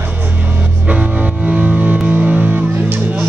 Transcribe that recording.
(no speech)